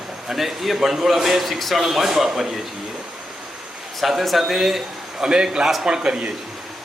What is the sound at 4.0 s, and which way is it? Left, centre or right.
A man's voice, centre.